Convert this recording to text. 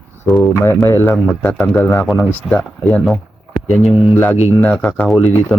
So maya maya lang magtatanggal na ako ng isda. Ayan oh. Yan yung laging nakakahuli dito.